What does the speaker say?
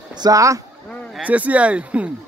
Saa? Seesei.